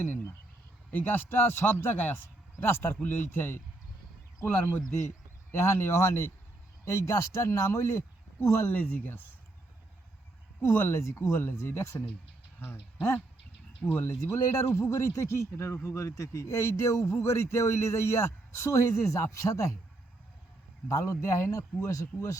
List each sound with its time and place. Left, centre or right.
0.0 s a man's voice: left
5.5 s speech: left
6.8 s speech: left
8.7 s a man's voice: left
10.6 s speech: left
12.5 s speech: left
20.8 s speech: left